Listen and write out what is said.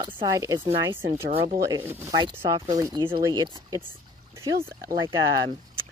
Outside is nice and durable. It wipes off really easily. It's feels like a